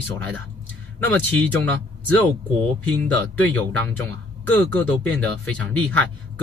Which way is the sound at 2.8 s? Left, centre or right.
Centre.